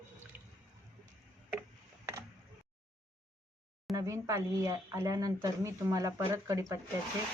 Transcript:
नवीन पालवी आल्यानंतर मी तुम्हाला परत कढीपत्त्याचे.